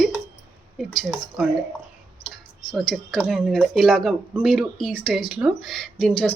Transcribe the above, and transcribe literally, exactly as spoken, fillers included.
ఇది చేసుకోండి. సో చిక్కగా అయింది కదా, ఇలాగ మీరు ఈ స్టేజ్లో దించేసుకో.